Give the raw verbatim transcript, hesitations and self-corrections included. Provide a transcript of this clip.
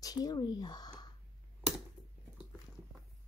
Bacteria.